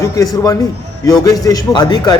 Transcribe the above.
Kesarwani, Yogesh Deshmukh Aadi.